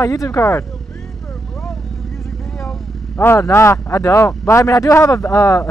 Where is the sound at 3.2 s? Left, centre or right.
Left.